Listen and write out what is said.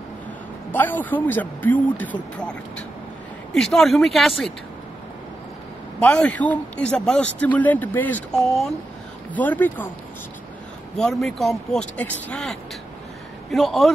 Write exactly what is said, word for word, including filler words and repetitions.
Biohum is a beautiful product. It's not humic acid. Biohum is a biostimulant based on vermicompost, vermicompost extract. You know, earth.